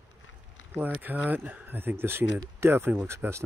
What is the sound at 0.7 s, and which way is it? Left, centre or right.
Speech, right.